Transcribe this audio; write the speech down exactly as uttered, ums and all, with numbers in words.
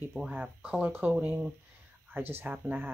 People have color coding. I just happen to have.